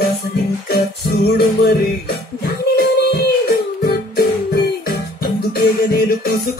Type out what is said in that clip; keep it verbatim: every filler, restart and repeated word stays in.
ఇంకా చూడు మరి, దానిలోనే ఏదో మత్తుంది. అందుకేగా నేను కూసు.